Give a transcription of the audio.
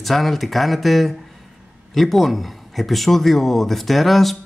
Channel, τι κάνετε; Λοιπόν, επεισόδιο Δευτέρας.